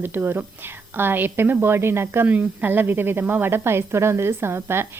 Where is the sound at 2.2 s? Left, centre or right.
Right.